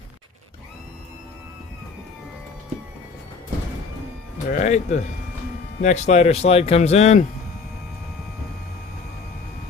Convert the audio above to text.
All right, the next ladder slide comes in.